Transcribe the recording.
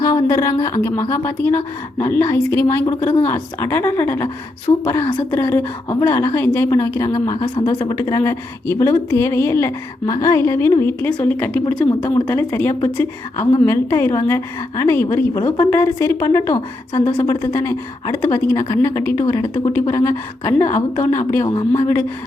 மகா வந்துடுறாங்க. அங்கே மகா பார்த்தீங்கன்னா நல்ல ஐஸ்கிரீம் வாங்கி கொடுக்குறது அடாடாடாடா சூப்பராக அசத்துறாரு. அவ்வளோ அழகாக என்ஜாய் பண்ண வைக்கிறாங்க. மகா சந்தோஷப்பட்டுக்கிறாங்க. இவ்வளவு தேவையே இல்லை. மகா ஐ லவ்யூன்னு வீட்டிலே சொல்லி கட்டி பிடிச்சி முத்தம் கொடுத்தாலே சரியாக போச்சு, அவங்க மெல்ட் ஆயிடுவாங்க. ஆனால் இவர் இவ்வளவு பண்ணுறாரு, சரி பண்ணட்டும், சந்தோஷப்படுத்த தானே. அடுத்து பார்த்தீங்கன்னா கண்ணை கட்டிட்டு ஒரு இடத்துக்கு கூட்டி போகிறாங்க. கண்ணை அவுத்தோன்னே அப்படியே அவங்க அம்மா வீடு.